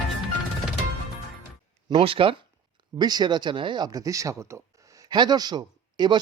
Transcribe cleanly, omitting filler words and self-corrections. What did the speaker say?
নমস্কার, বিশ্বের রচনায় আপনাদের স্বাগত। হ্যাঁ দর্শক, এবছর।